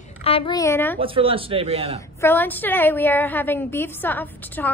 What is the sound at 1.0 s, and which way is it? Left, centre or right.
Speech, centre.